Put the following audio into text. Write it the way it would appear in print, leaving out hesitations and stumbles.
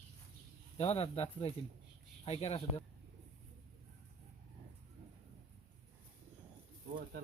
দেখো, দাঁত ফুরাইছেন। পাইকার আছে, দেখো। ও।